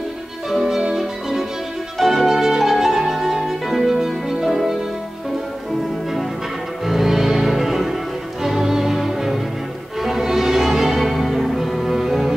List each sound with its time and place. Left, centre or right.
0.5 s music: centre
6.9 s music: centre